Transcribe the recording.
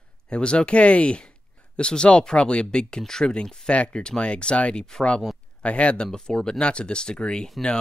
It was okay. This was all probably a big contributing factor to my anxiety problem. I had them before, but not to this degree. No.